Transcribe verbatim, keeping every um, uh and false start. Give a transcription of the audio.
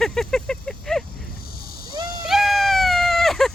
Yeah!